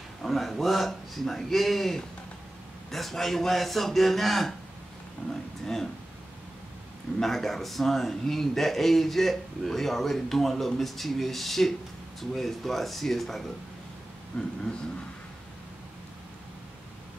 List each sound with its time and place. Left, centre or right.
0.2 s a man's voice: centre
7.2 s a man's voice: centre
14.3 s speech: left